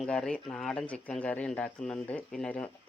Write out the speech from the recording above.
കറി, നാടൻ ചിക്കൻ കറി ഉണ്ടാക്കുന്നുണ്ട്. പിന്നെ ഒരു